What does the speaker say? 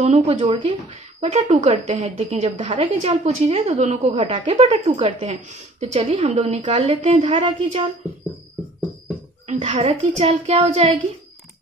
दोनों को जोड़ के बटा 2 करते हैं, लेकिन जब धारा की चाल पूछी जाए तो दोनों को घटा के बटा 2 करते हैं। तो चलिए हम लोग निकाल लेते हैं धारा की चाल। धारा की चाल क्या हो जाएगी?